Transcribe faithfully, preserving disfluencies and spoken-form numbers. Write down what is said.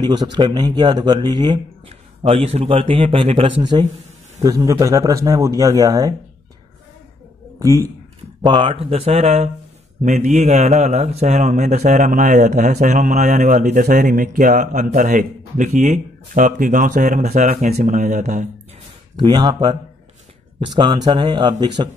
को सब्सक्राइब नहीं किया तो कर लीजिए। आइए शुरू करते हैं पहले प्रश्न से। तो इसमें जो पहला प्रश्न है वो दिया गया है कि पाठ दशहरा में दिए गए अलग अलग शहरों में दशहरा मनाया जाता है। शहरों में मनाए जाने वाले दशहरे में क्या अंतर है, लिखिए। आपके गांव शहर में दशहरा कैसे मनाया जाता है। तो यहाँ पर इसका आंसर है, आप देख सकते।